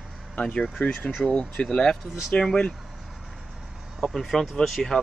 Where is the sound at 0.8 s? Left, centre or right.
Left.